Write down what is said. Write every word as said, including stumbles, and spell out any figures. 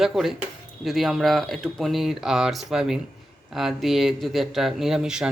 করে যদি আমরা একটু পনির আর সয়াবিন দিয়ে যদি একটা নিরামিষ।